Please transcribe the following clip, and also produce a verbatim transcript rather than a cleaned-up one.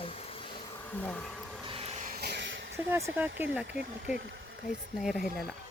बघा, सगळा सगळा किडला किडला किडला, काहीच नाही राहिलेला.